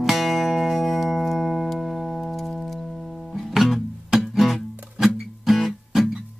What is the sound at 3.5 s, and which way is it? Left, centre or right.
Music, centre.